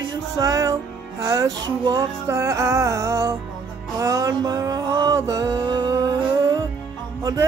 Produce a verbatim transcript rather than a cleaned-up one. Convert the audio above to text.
Style as she walks the aisle on my mother. On the